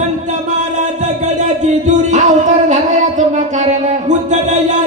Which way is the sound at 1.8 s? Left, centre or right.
Right.